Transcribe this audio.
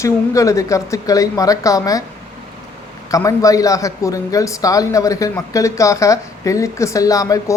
உங்களது கருத்துக்களை மறக்காம கமெண்ட் வாயிலாக கூறுங்கள். ஸ்டாலின் அவர்கள் மக்களுக்காக டெல்லிக்கு செல்லாமல்.